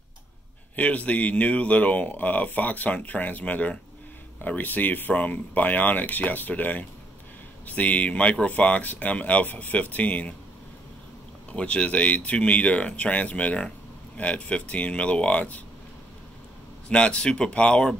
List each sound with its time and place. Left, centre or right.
0.7 s speech: left
11.5 s speech: centre
16.9 s speech: centre